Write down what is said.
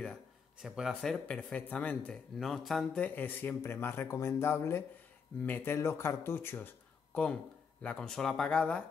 Se puede hacer perfectamente. No obstante, es siempre más recomendable meter los cartuchos con la consola apagada.